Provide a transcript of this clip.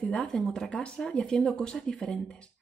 Ciudad, en otra casa y haciendo cosas diferentes.